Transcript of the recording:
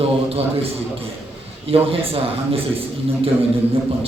도와드릴 수 있게 이런 행사 한국에서 있는 경우에는 몇 번.